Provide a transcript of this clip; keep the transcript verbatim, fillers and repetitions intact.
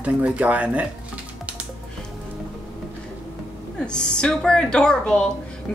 Thing we got in it. Super adorable.